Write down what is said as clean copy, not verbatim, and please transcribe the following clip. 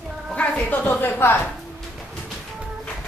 我看谁动作最快。